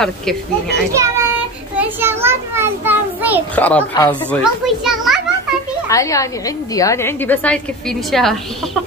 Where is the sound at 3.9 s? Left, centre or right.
Centre.